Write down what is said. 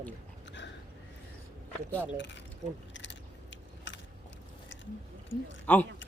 สุดยอดเลย เอา